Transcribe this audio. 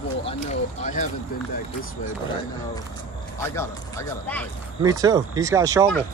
Well, I know I haven't been back this way, but I know I got a knife. Me too. He's got a shovel.